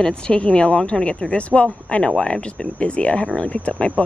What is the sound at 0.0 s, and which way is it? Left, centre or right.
Speech, left.